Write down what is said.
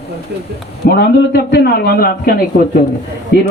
300 చెప్తే 400 అంతకన్నా ఎక్కువ వచ్చేవారు. ఈ.